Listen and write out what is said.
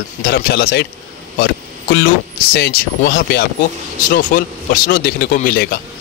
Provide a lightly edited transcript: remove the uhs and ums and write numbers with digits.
धर्मशाला side और Kullu Sainz, वहाँ पे आपको स्नोफॉल और स्नो देखने को मिलेगा।